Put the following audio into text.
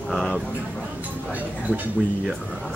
We